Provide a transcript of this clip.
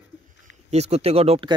इस कुत्ते को अडॉप्ट।